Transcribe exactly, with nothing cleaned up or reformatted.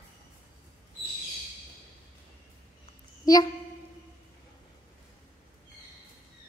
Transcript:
Yeah.